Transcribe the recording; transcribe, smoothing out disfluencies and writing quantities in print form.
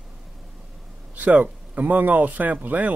So, among all samples analyzed,